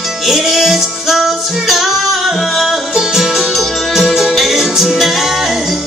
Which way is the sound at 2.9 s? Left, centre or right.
Centre.